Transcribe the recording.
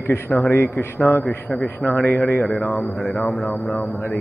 Krishna Hare Krishna Krishna Krishna Hare Hare, Hare Ram Hare Ram Ram Ram Hare.